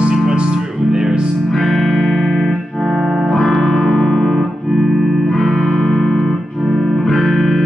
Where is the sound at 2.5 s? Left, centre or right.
Centre.